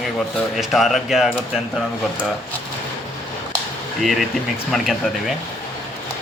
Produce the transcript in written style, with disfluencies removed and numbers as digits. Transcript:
ಗೊತ್ತು, ಎಷ್ಟು ಆರೋಗ್ಯ ಆಗುತ್ತೆ ಅಂತ ನಮ್ಗೆ ಗೊತ್ತು. ಈ ರೀತಿ ಮಿಕ್ಸ್ ಮಾಡ್ಕೊತ ಇದೀವಿ.